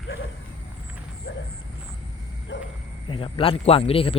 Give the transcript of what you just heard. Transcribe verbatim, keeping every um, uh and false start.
นะครับลานกว้างอยู่เด้ครับ